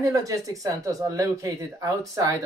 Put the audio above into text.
Many logistics centers are located outside